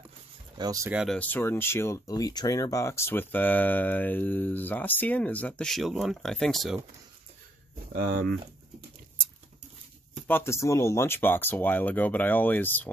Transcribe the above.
I also got a Sword and Shield Elite Trainer box with Zacian. Is that the Shield one? I think so. Bought this little lunchbox a while ago, but I always, well,